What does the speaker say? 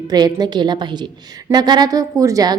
प्रयत्न केला पाहिजे. नकारात्मक ऊर्जा.